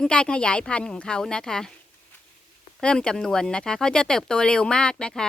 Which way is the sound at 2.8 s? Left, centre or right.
Left.